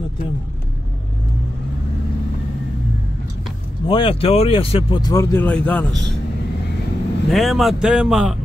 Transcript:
Tema. Moja teorija se potvrdila i danas. Nema tema.